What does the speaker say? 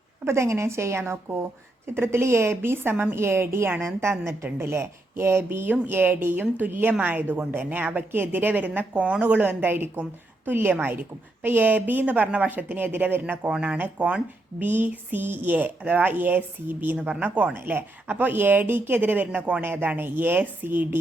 അപ്പോൾ ഇതെങ്ങനെയാണ് ചെയ്യാൻ നോക്കൂ. ചിത്രത്തിൽ AB സമം AD ആണെന്ന് തന്നിട്ടുണ്ട് അല്ലേ? ABയും ADയും തുല്യമായതുകൊണ്ട് തന്നെ അവയ്ക്കെതിരെ വരുന്ന കോണുകളും എന്തായിരിക്കും? തുല്യമായിരിക്കും. അപ്പോൾ AB എന്ന് പറഞ്ഞ വശത്തിനെതിരെ വരുന്ന കോണാണ് കോൺ BCA അഥവാ ACB എന്ന് പറഞ്ഞ കോണ് അല്ലേ? അപ്പോൾ ADക്കെതിരെ വരുന്ന കോൺ ഏതാണ്? ACD.